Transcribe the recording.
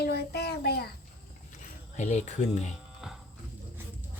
โรยแป้งไปอ่ะ ให้เลขขึ้นไง